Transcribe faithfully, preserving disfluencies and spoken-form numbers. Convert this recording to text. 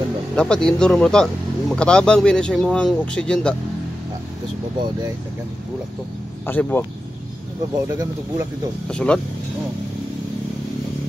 Dapat indoor mo ta. Makatabang bin sa imong oxygen da. Ah, ito sa babaw dai, daghan bulak to. Asa ba? Babaw daghan mo bulak dito. Sa sulod? Oo.